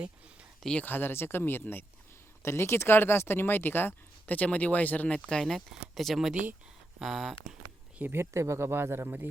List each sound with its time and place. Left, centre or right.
0.6 s speech: centre
0.9 s speech: left; by 6.3 s centre
6.3 s speech: centre
7.0 s speech: centre
7.9 s speech: right